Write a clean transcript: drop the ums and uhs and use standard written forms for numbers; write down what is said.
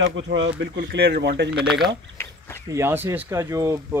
आपको थोड़ा बिल्कुल क्लियर एडवांटेज मिलेगा कि यहाँ से इसका जो।